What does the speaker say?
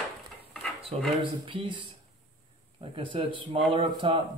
So there's the piece. Like I said, smaller up top,